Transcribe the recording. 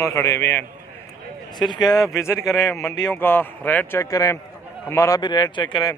खड़े हुए हैं। सिर्फ क्या है, विज़िट करें मंडियों का, रेट चेक करें, हमारा भी रेट चेक करें।